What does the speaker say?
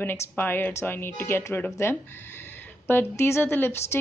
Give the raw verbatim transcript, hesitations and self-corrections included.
Expired, so I need to get rid of them. But these are the lipsticks.